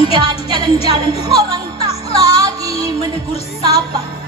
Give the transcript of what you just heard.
Hingga di jalan-jalan orang tak lagi menegur sapa.